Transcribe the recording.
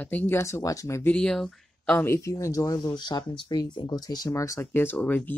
Thank you guys for watching my video. If you enjoy little shopping sprees and quotation marks like this or reviews,